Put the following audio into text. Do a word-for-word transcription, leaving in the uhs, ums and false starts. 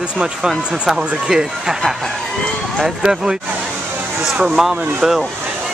This much fun since I was a kid. That's definitely. This is for Mom and Bill.